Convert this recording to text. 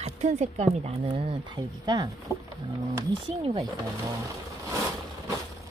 같은 색감이 나는 다육이가 이식류가 있어요.